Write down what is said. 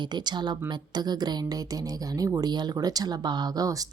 అయితే చాలా మెత్తగా గ్రైండ్ అయితేనే కానీ వడియాలు కూడా చాలా బాగా వస్తాయి.